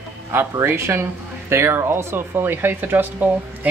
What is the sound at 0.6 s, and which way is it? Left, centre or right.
Speech, right.